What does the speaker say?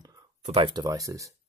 for both devices.